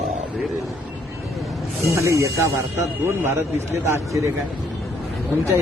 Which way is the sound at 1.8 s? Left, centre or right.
Right.